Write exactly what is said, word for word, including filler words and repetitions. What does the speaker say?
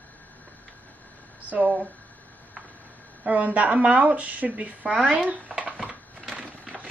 So around that amount should be fine.